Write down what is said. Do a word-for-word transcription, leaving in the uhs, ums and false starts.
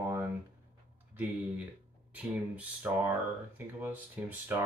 On the Team Star, I think it was, Team Star.